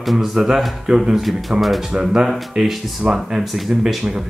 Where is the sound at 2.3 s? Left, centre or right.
Centre.